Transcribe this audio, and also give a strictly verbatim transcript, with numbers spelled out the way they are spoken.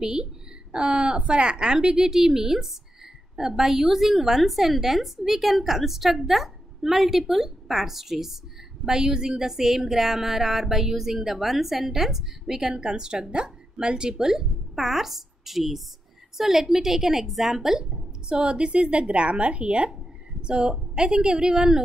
Uh, for ambiguity means uh, by using one sentence we can construct the multiple parse trees. By using the same grammar or by using the one sentence we can construct the multiple parse trees. So let me take an example. So this is the grammar here. So I think everyone knows.